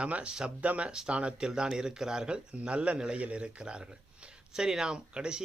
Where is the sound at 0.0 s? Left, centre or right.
Right.